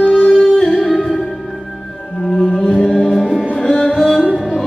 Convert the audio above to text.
港。